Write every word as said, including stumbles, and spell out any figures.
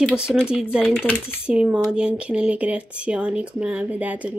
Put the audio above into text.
Si possono utilizzare in tantissimi modi anche nelle creazioni, come vedete.